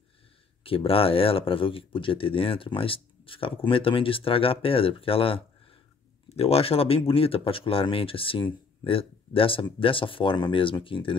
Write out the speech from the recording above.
Quebrar ela para ver o que podia ter dentro, mas ficava com medo também de estragar a pedra, porque eu acho ela bem bonita, particularmente, assim, né, dessa forma mesmo aqui, entendeu?